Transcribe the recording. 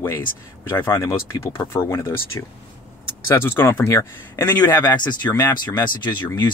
Waze, which I find that most people prefer one of those two. So that's what's going on from here. And then you would have access to your maps, your messages, your music.